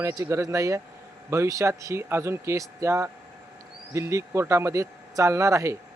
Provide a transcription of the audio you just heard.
होण्याची गरज नाही आहे. भविष्यात ही अजून केस त्या दिल्ली कोर्टामध्ये चालणार आहे.